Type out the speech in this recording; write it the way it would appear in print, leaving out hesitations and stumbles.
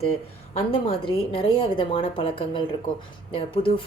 அந்த மாதிரி நிறையா விதமான பழக்கங்கள் இருக்கும். புது.